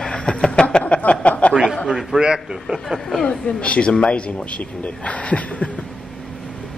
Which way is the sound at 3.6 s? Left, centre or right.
Left.